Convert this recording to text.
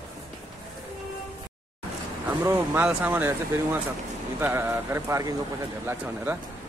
हाम्रो माल सामानहरू चाहिँ फेरि उहाँ छ, उता के अरे पार्किङको पैसा धेरै लाग्छ भनेर।